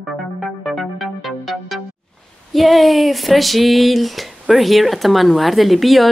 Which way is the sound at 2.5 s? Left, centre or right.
Centre.